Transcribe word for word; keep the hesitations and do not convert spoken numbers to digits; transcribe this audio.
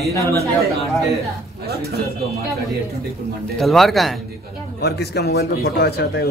అంటే అశ్విన్ సార్తో మాట్లాడి ఎట్లుంటే ఇప్పుడు మండే. तलवार कहाँ है? और किसका मोबाइल पे फोटो अच्छा आता है?